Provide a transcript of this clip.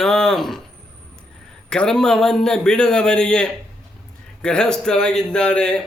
ಕರ್ಮವನ್ನು ಬಿಡದವರಿಗೆ ಗೃಹಸ್ಥರಾಗಿದ್ದಾರೆ.